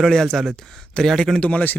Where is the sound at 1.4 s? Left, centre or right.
Left.